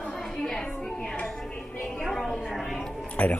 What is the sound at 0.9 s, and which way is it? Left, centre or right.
Music, centre.